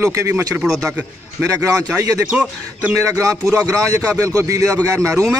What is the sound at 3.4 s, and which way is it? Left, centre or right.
Speech, right.